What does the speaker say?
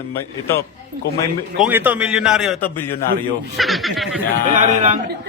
Ito, kung ito milyonaryo, ito bilyonaryo. Yan. May-ari ng?